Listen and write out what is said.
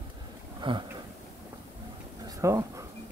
그래서.